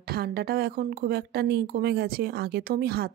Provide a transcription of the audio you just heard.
ঠান্ডাটাও এখন খুব একটা নেই, কমে গেছে। আগে তো আমি হাত